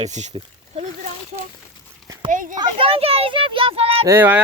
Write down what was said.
হলুদের অংশ। এই যে। এই ভাই।